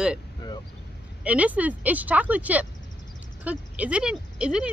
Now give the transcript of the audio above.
Good. Yeah. And it's chocolate chip cook. Is it in?